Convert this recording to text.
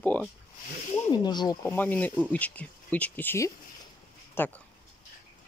Мамина жопа, мамины ычки. Ычки чьи? Так.